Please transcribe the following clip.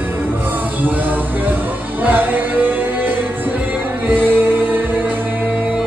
Rose welcome waiting.